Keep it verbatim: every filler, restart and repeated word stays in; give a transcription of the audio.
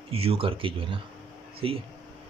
यूँ करके जो है ना, सही है।